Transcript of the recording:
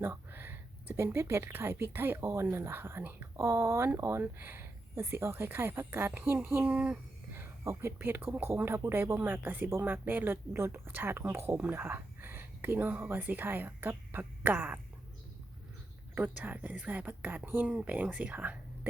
เนาะ จะเป็นเผ็ดๆ คล้ายพริกไทยอ่อนนั่นล่ะค่ะนี่อ่อนอ่อน ก็สิออกคล้ายๆผักกาดหินๆ ออกเผ็ดๆขมๆถ้าผู้ใดบ่มักก็สิบ่มักได้รสชาติขมๆนะคะ คือเนาะเขาก็สิคล้ายกับผักกาด รสชาติก็สิคล้ายผักกาดหินไปจั่งซี้ค่ะ